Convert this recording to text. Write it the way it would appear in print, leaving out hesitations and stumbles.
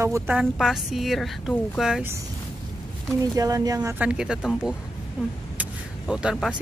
Lautan pasir. Tuh guys, ini jalan yang akan kita tempuh. Lautan pasir.